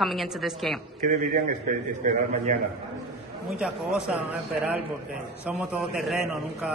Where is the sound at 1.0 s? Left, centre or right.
Right.